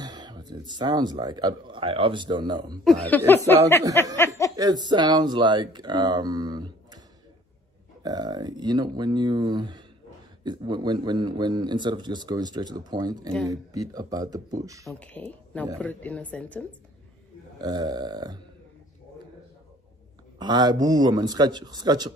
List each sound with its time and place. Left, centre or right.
0.0 s speech: centre
2.8 s speech: centre
4.0 s snicker: centre
4.6 s speech: centre
8.0 s speech: centre
14.9 s speech: centre
17.6 s speech: centre
20.3 s speech: centre